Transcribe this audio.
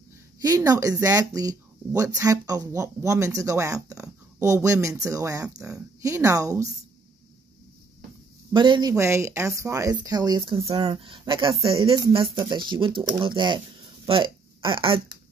He knows exactly what type of woman to go after or women to go after. He knows. But anyway, as far as Kelly is concerned, like I said, it is messed up that she went through all of that. But I